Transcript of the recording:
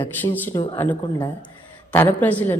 రక్షించును అనకుండా తన ప్రజలను.